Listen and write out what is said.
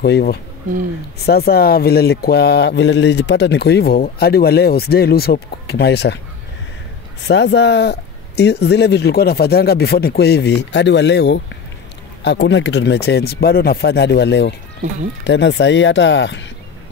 Hivyo. Sasa vile nilijipata niko hivyo hadi wa leo sijai lose hope kimaisha. Sasa zile vitu nilikuwa nafanyanga before nikuwe hivi, hadi wa leo hakuna kitu nimechange, bado nafanya hadi wa leo. Tena sahii hata.